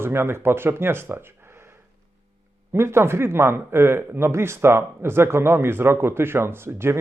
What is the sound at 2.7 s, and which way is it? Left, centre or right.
Speech, right.